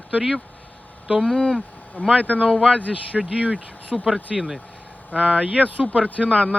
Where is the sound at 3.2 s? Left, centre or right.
Right.